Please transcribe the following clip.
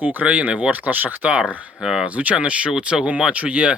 України Ворскла Шахтар. Звичайно, що у цього матчу є